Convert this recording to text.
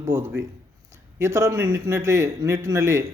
ಭೀ. ಈ ಥರ ನಿಟ್ಟಿನಲ್ಲಿ.